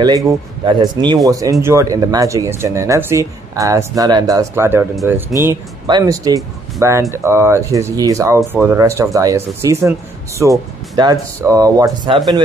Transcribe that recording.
Elegu that his knee was injured in the match against Chennaiyin FC as Narayan Das clattered into his knee by mistake, and he is out for the rest of the ISL season. So that's what has happened.